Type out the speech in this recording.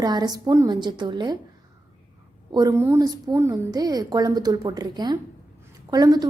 ஒரு அரை ஸ்பூன் மஞ்சத்தூள், ஒரு 3 ஸ்பூன் வந்து குழம்பு தூள் போட்டிருக்கேன். குழம்பு தூள்.